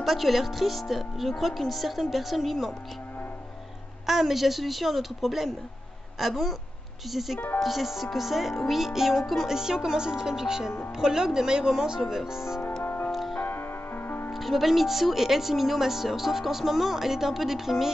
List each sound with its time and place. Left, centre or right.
0.0 s speech: centre
4.0 s speech: centre
9.5 s speech: centre
12.8 s music: left
13.1 s music: centre
13.4 s music: left
14.3 s speech: centre